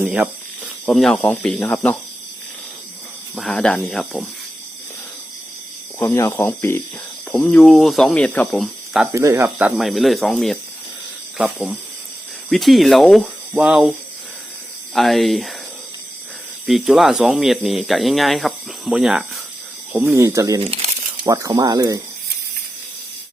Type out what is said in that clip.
นี่ครับความยาวของปีกนะครับเนาะ มาหาด้านนี้ครับผม ความยาวของปีก ผมอยู่2 เมตรครับผม ตัดไปเลยครับ ตัดใหม่ไปเลย2 เมตร ครับผม วิธีเหลาวาว ไอ ปีกจุฬา2 เมตรนี่กะง่ายๆครับบ่ยาก ผมนี่จะเรียน วัดเข้ามาเลย